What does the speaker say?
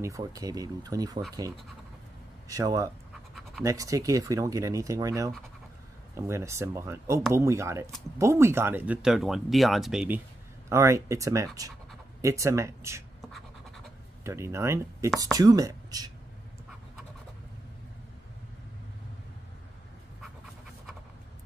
24K, baby. 24K. Show up. Next ticket, if we don't get anything right now, I'm going to symbol hunt. Oh, boom, we got it. Boom, we got it. The third one. The odds, baby. All right, it's a match. It's a match. 39. It's two match.